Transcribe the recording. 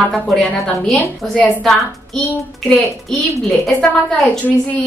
Marca coreana también. O sea, está increíble. Esta marca de Trixie